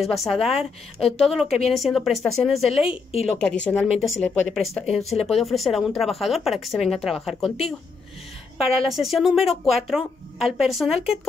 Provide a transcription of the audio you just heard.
Vas a dar, todo lo que viene siendo prestaciones de ley y lo que adicionalmente se le puede ofrecer a un trabajador para que se venga a trabajar contigo. Para la sesión número 4, al personal que